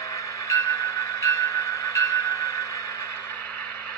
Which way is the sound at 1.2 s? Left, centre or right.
Left.